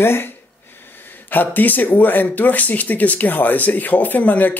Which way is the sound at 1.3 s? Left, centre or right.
Left.